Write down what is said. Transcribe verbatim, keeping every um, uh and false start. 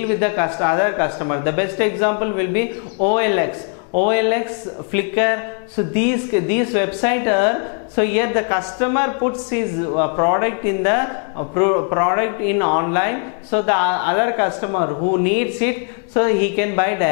With the cust- other customer. The best example will be O L X. O L X, Flickr. So these these website are, so here the customer puts his uh, product in the uh, pro product in online. So the other customer who needs it, so he can buy directly.